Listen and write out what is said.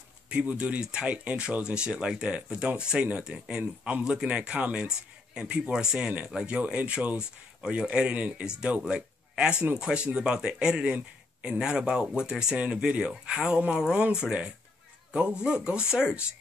People do these tight intros and shit like that, but don't say nothing. And I'm looking at comments and people are saying that. Like, your intros or your editing is dope. Like, asking them questions about the editing and not about what they're saying in the video. How am I wrong for that? Go look, go search.